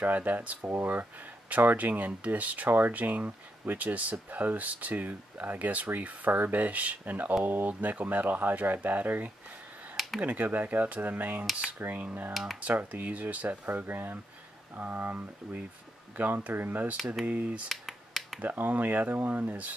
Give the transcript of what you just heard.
That's for charging and discharging, which is supposed to, I guess, refurbish an old nickel metal hydride battery. I'm going to go back out to the main screen now. Start with the UserSet program. We've gone through most of these. The only other one is